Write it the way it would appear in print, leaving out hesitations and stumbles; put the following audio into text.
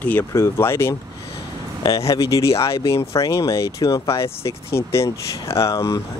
Approved lighting, a heavy-duty I-beam frame, a 2 5/16 inch.